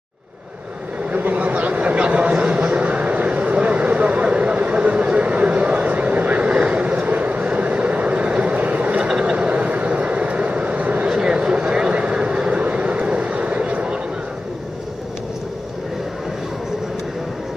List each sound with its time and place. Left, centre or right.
1.1 s a sound: right
5.0 s vehicle: right
11.1 s vehicle: right